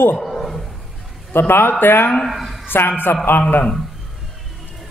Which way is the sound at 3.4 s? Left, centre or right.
Left.